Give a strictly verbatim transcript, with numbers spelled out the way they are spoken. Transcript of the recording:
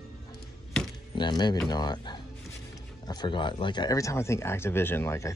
No, maybe not. I forgot. Like, every time I think Activision, like, I